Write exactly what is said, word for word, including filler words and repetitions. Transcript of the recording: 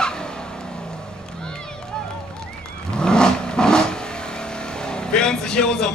Während sich hier unser